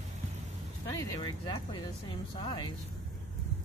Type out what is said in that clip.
It's funny, they were exactly the same size.